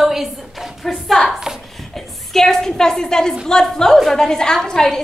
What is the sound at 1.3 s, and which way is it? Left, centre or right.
Speech, centre.